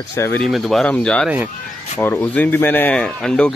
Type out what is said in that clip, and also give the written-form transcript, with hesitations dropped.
सेवरी में दोबारा हम जा रहे हैं और उस दिन भी मैंने अंडों।